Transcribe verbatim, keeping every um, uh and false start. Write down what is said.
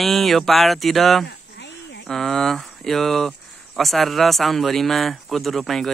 यो पहाडतिर यो असार र साउनभरिमा कोदो रोपाइँ।